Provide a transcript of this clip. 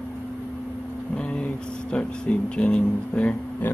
You start to see Jennings there. Yeah.